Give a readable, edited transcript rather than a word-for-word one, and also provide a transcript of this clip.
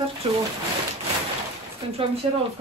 Starczyło. Skończyła mi się rolka.